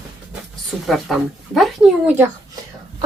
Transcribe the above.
Супер там верхній одяг.